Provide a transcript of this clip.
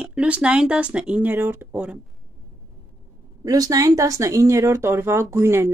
Լուսնային 19-րդ օրը։ Լուսնային 19-րդ օրվա գույներն։